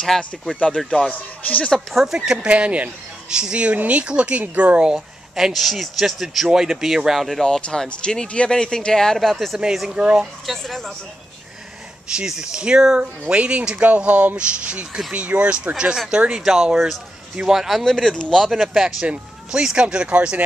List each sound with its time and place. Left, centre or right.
0.8 s speech: centre
1.4 s speech: left
2.1 s speech: centre
3.3 s speech: centre
4.9 s a man's voice: centre
7.4 s speech: centre
9.9 s speech: right
10.4 s a man's voice: centre
12.3 s speech: centre; by 14.3 s right
14.3 s a man's voice: right; by 17.9 s centre
17.9 s speech: centre
18.4 s a man's voice: centre
20.1 s speech: right